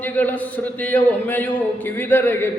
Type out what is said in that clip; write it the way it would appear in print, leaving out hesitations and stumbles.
ಶ್ರುತಿಯ ಒಮ್ಮೆಯೂ ಕಿವಿದರೆಗೆ.